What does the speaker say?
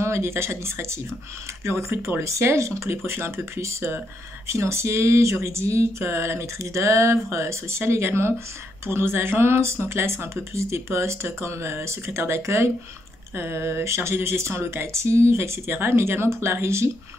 Et des tâches administratives. Je recrute pour le siège, donc pour les profils un peu plus financiers, juridiques, la maîtrise d'œuvre, sociale également. Pour nos agences, donc là c'est un peu plus des postes comme secrétaire d'accueil, chargé de gestion locative, etc. Mais également pour la régie.